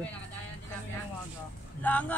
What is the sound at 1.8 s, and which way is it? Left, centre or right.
Speech, centre.